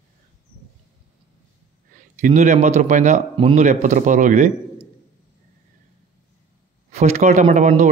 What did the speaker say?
280 ರೂಪಾಯಿಂದ 370 ರೂಪಾಯಿ ಹೋಗಿದೆ. First call tomato ಬಂದು.